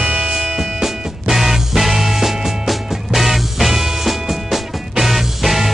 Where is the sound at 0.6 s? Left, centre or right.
Centre.